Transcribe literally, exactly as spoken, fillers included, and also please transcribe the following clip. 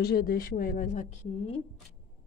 Hoje eu deixo elas aqui.